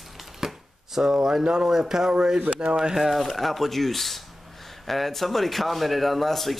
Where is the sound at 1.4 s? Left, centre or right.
Right.